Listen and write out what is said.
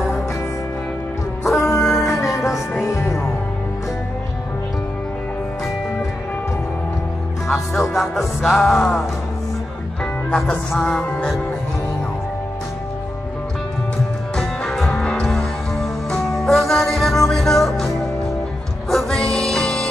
Turned into steel. I still got the scars that the sun didn't heal. There's not even room enough for me.